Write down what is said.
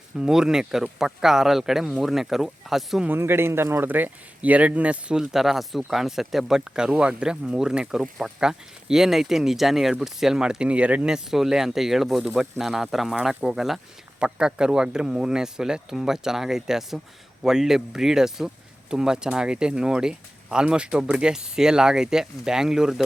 ಮೂರನೇ ಕರು ಪಕ್ಕ ಆರಲ್ ಕಡೆ ಮೂರನೇ ಕರು. ಹಸು ಮುಂದ್ಗಡೆಯಿಂದ ನೋಡಿದ್ರೆ ಎರಡನೇ ಸೂಲ್ ಥರ ಹಸು ಕಾಣಿಸುತ್ತೆ, ಬಟ್ ಕರು ಆಗಿದ್ರೆ ಮೂರನೇ ಕರು ಪಕ್ಕ. ಏನೈತೆ ನಿಜಾನೇ ಹೇಳ್ಬಿಟ್ಟು ಸೇಲ್ ಮಾಡ್ತೀನಿ. ಎರಡನೇ ಸೋಲೆ ಅಂತ ಹೇಳ್ಬೋದು, ಬಟ್ ನಾನು ಆ ಥರ ಮಾಡೋಕ್ಕೆ ಹೋಗಲ್ಲ. ಪಕ್ಕ ಕರು ಆಗಿದ್ರೆ ಮೂರನೇ ಸೋಲೆ. ತುಂಬ ಚೆನ್ನಾಗೈತೆ ಹಸು, ಒಳ್ಳೆ ಬ್ರೀಡ್ ಹಸು, ತುಂಬ ಚೆನ್ನಾಗೈತೆ ನೋಡಿ. ಆಲ್ಮೋಸ್ಟ್ ಒಬ್ರಿಗೆ ಸೇಲ್ ಆಗೈತೆ ಬ್ಯಾಂಗ್ಳೂರ್ದ.